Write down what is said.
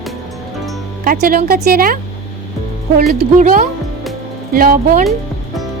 কাঁচা লঙ্কা চেরা, হলুদ গুঁড়ো, লবণ।